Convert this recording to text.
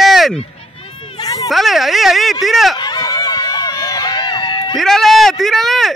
Bien. Sale, ahí, ahí, tira. Tírale, tírale.